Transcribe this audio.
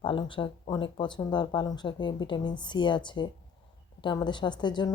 পালং শাক অনেক পছন্দ, আর পালং শাকে ভিটামিন সি আছে, এটা আমাদের স্বাস্থ্যের জন্য।